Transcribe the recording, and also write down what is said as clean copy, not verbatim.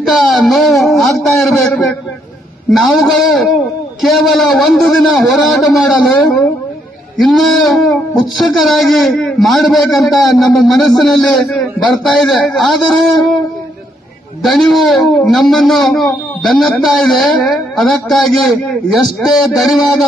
ನೋವು ಆಗ್ತಾ ಇರಬೇಕು. ನಾವುಗಳು ಕೇವಲ ಒಂದು ದಿನ ಹೋರಾಟ ಮಾಡಲು ಇನ್ನೂ ಉತ್ಸುಕರಾಗಿ ಮಾಡಬೇಕಂತ ನಮ್ಮ ಮನಸ್ಸಿನಲ್ಲಿ ಬರ್ತಾ ಇದೆ. ಆದರೂ ದಣಿವು ನಮ್ಮನ್ನು ಬೆನ್ನತ್ತಾ ಇದೆ. ಅದಕ್ಕಾಗಿ ಎಷ್ಟೇ ದಣಿವಾದ.